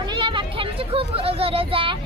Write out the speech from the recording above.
या व्याख्यानाची खूप गरज आहे.